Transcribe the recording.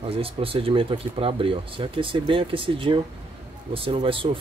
Fazer esse procedimento aqui para abrir, ó. Se aquecer bem aquecidinho, você não vai sofrer.